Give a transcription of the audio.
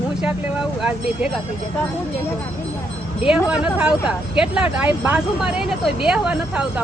હું શાક લેવા આવું, આજ બે ભેગા થઈ ગયા. કા હું કહેશો? બેહવા નથી આવતા. કેટલા આ બાજુમાં રહીને તોય બેહવા નથી આવતા.